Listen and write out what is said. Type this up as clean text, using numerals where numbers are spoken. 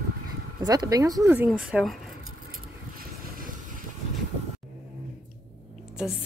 Mas ó, tá bem azulzinho o céu.